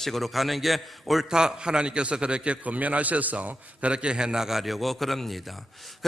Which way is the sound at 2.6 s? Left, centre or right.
Right.